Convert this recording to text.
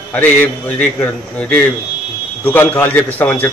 అరే ఇది దుకాణం కాల్ చేపిస్తామని చెప్పి.